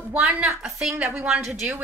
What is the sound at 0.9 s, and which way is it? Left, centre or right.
Speech, right.